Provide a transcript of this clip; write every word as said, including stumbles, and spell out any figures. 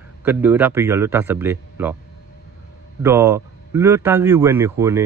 ကဒဒါပယောလတစဘလေနော်ဒေါ်လေတာဂီဝဲနေခိုနေ။